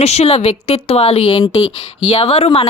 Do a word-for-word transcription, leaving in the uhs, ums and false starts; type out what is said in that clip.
మనుషుల వ్యక్తిత్వాలు ఏంటి, ఎవరు మన.